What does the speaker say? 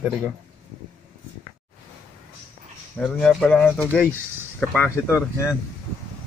Battery ko. Meron nga pala ito guys, capacitor, yan.